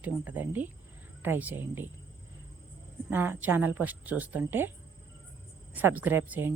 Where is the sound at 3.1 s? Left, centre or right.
Centre.